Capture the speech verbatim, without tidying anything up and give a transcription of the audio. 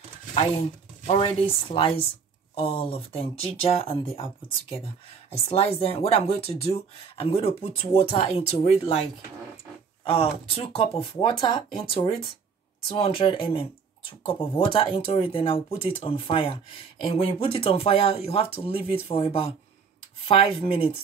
I already sliced all of them, ginger and the apple together. I slice them. What I'm going to do, I'm going to put water into it, like uh two cup of water into it, two hundred milliliters, two cup of water into it. Then I'll put it on fire. And when you put it on fire, you have to leave it for about five minutes.